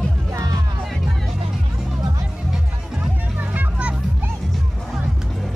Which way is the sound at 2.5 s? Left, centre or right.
Centre.